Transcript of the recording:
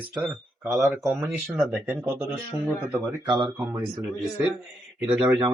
Colour কম্বিনেশনটা দেখেন কতটা সুন্দর হতে পারে কালার কম্বিনেশনের ড্রেসের। এটা যাবে জামা।